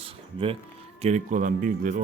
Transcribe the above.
ve gerekli olan bilgileri